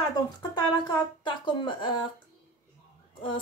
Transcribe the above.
Donc تقطع la carotte تاعكم.